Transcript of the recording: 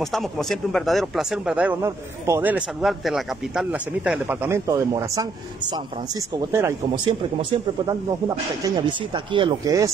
Estamos? Como siempre, un verdadero placer, un verdadero honor poderles saludar desde la capital de la semita del departamento de Morazán, San Francisco Gotera. Y como siempre, pues dándonos una pequeña visita aquí en lo que es